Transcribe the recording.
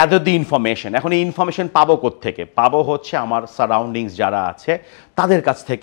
Gather the information. এখন এই information পাবো থেকে? পাবো হচ্ছে আমার সারাউন্ডিংস যারা আছে তাদের কাছ থেকে।